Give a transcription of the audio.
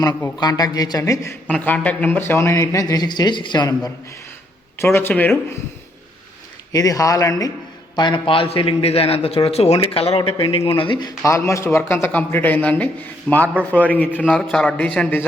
మనకు కాంటాక్ట్ చేయొచ్చండి. మన contact number 7989363667 number. చూడొచ్చు మీరు. ఇది హాల్ అండి. పైన Paul ceiling design అంతా చూడొచ్చు. ఓన్లీ కలర్ ఒకటే పెండింగ్ ఉన్నది. ఆల్మోస్ట్ వర్క్ అంతా కంప్లీట్ అయిందండి. మార్బుల్ ఫ్లోరింగ్ ఇచ్చున్నారు. చాలా డీసెంట్ డిజైన్.